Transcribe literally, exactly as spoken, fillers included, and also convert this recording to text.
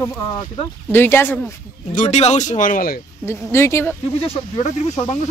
কিতা? দুইটা সম- দুটি বাহু সমান হওয়া লাগে। দু- দুইটি। ত্রিভুজের স- দুইটা ত্রিভুজ সর্বাঙ্গ।